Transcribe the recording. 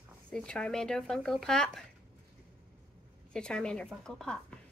The Charmander Funko Pop. The Charmander Funko Pop.